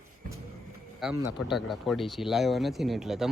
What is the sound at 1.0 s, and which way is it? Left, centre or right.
Speech, centre.